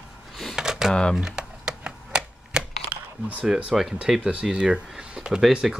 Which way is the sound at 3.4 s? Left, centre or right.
Centre.